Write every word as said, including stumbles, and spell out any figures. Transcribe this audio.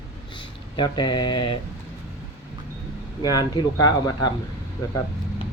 แล้วแต่ งานที่ลูกค้าเอามาทำนะครับ